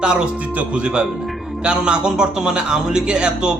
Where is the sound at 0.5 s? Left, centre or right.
Right.